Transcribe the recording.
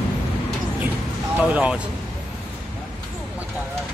Thôi rồi.